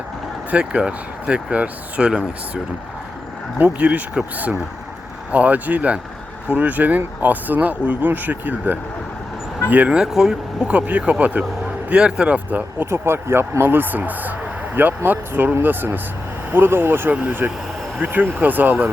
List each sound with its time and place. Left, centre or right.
0.5 s speech: centre
3.6 s speech: right
5.3 s speech: right
10.0 s speech: centre
10.7 s speech: right
12.8 s speech: right